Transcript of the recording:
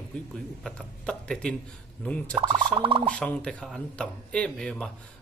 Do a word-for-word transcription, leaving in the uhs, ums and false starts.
Pui pui upa tak tak te tin nungcha chi hrang hrang te kha an tam em em a.